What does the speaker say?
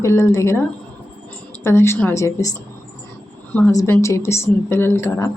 పిల్లల దగ్గర ప్రదక్షిణాలు చేపిస్తుంది. మా హస్బెండ్ చేపిస్తుంది పిల్లల కాడ.